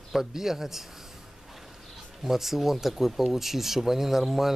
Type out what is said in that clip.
Побегать, мацион такой получить, чтобы они нормально.